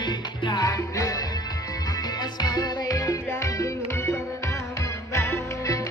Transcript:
Dangdut. Api asmara yang dahulu pernah membara.